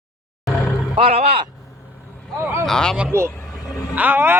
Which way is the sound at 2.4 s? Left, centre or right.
Right.